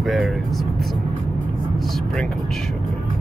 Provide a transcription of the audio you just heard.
Berries with some sprinkled sugar.